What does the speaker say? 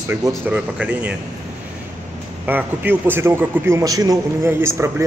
Год, второе поколение. Купил, после того, как купил машину, у меня есть проблема.